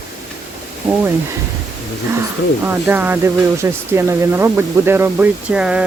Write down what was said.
Ой. Уже построил. А, да, диви, вже стіну він робить, буде робити.